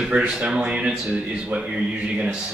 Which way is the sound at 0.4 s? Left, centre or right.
Right.